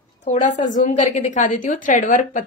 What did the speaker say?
थोड़ा सा जूम करके दिखा देती हूँ, थ्रेड वर्क।